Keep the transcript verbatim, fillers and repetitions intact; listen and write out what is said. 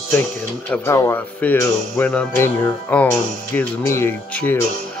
Thinking of how I feel when I'm in your arms gives me a chill.